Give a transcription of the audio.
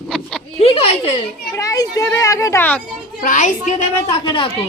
ঠিক হয়েছে। প্রাইজ দেবে আগে ডাক। প্রাইজ কে দেবে তাকে ডাকো।